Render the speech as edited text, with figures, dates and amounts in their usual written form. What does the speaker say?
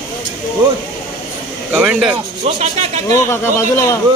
Commander. हो काका, बाजूला.